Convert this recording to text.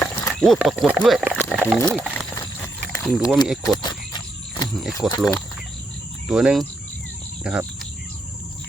โอ้ปรากฏด้วยโอ้โห เพิ่งรู้ว่ามีไอ้กด ไอ้กดลง ตัวหนึ่ง นะครับ